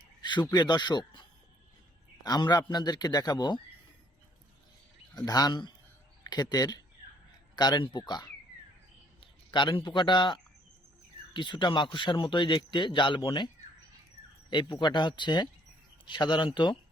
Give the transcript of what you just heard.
সুপ্রিয় দর্শক, আমরা আপনাদেরকে দেখাবো ধান ক্ষেতের কারেন্ট পোকা। কারেন্ট পোকাটা কিছুটা মাকড়সার মতোই দেখতে, জাল বনে। এই পোকাটা হচ্ছে সাধারণত।